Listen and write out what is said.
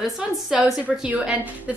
This one's so super cute, and the